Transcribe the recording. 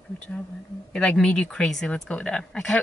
It like made you crazy. Let's go with that. Like,